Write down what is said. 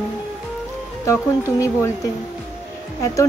তখন তুমি বলতে, এত।